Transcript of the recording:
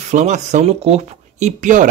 Inflamação no corpo e piorar.